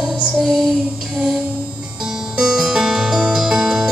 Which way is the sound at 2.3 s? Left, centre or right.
Centre.